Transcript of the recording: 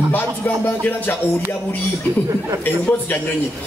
Babitugamba nkeera nti olya buli. Eyo mboozi ya nnyonyi.